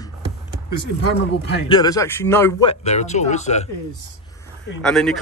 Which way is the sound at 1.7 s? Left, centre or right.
Centre.